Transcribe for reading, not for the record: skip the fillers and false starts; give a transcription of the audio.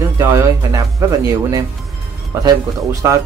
Trời ơi, phải nạp rất là nhiều anh em. Và thêm cầu thủ Star.